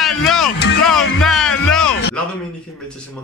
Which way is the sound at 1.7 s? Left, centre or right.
Centre.